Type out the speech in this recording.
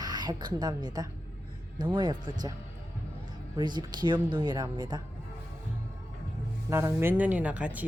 잘 큰답니다. 너무 예쁘죠? 우리 집 귀염둥이랍니다. 나랑 몇 년이나 같이.